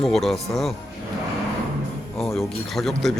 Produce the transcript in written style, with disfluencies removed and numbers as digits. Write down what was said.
먹으러 왔어요. 여기 가격 대비.